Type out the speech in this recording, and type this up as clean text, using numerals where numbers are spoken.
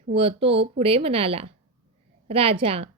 व तो पुढे म्हणाला, राजा.